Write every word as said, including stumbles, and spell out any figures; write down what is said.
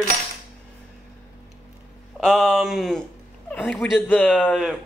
Um, I think we did the.